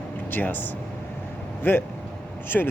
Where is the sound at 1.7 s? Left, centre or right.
Left.